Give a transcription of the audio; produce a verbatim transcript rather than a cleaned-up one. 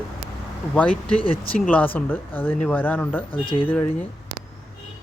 White etching glass ഉണ്ട്, അതിനി വരാനുണ്ട്. അത് ചെയ്ത് കഴിഞ്ഞ്.